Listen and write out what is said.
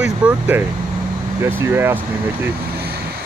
Birthday? Guess you asked me, Mickey.